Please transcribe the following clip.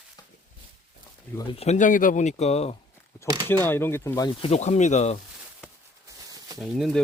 이거 현장이다 보니까 접시나 이런 게 좀 많이 부족합니다. 그냥 있는 대로.